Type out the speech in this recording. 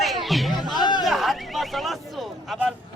তোমার যে হাত পা চালাচ্ছ আবার।